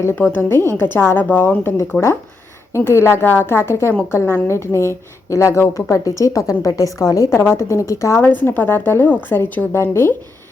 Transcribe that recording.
వెళ్ళిపోతుంది. ఇంకా చాలా బాగుంటుంది కూడా. ఇంకా ఇలాగా కాకరకాయ ముక్కలను అన్నిటినీ ఇలాగ ఉప్పు పట్టించి పక్కన పెట్టేసుకోవాలి. తర్వాత దీనికి కావలసిన పదార్థాలు ఒకసారి చూద్దండి.